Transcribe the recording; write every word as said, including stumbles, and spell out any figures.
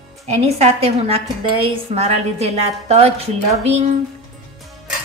એની સાથે હું નાખી દઈશ મારા લીધેલા તજ, લવિંગ.